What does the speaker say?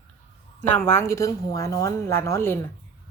น้ำวางอยู่เทิงหัวนอน หล้านอนเล่นน่ะ